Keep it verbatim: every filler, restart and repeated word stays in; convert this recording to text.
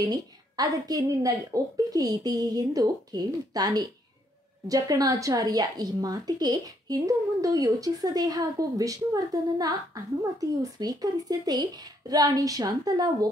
ಅದಕ್ಕೆ ನಿನ್ನ ಒಪ್ಪಿಗೆ ಇದೆಯೇ ಎಂದು ಕೇಳುತ್ತಾನೆ. ಜಕಣಾಚಾರ್ಯ ಈ ಮಾತಿಗೆ ಹಿಂದು ಮುಂದು ಯೋಚಿಸದೆ ಹಾಗೂ ವಿಷ್ಣುವರ್ಧನನ ಅನುಮತಿಯು ಸ್ವೀಕರಿಸದೆ ರಾಣಿ ಶಾಂತಲಾ.